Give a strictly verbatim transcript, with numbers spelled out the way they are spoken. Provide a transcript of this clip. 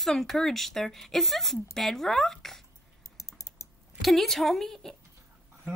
Some courage there. Is this bedrock? Can you tell me?